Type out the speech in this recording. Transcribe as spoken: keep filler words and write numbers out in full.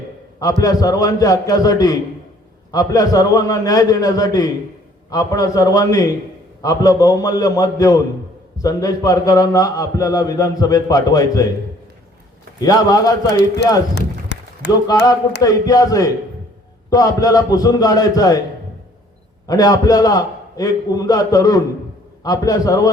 आपल्या सर्वांच्या हक्कासाठी, आपल्या सर्वांना न्याय देण्यासाठी आपण सर्वांनी आपलं बहुमूल्य मत देऊन संदेश पारकरांना आपल्याला विधानसभेत पाठवायचं आहे. या भागाचा इतिहास, जो काळाकुट्ट इतिहास आहे, तो आपल्याला पुसून काढायचा आहे आणि आपल्याला एक उमदा तरुण आपल्या सर्व.